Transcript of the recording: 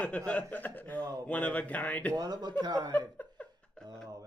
One of a kind. One of a kind. Oh,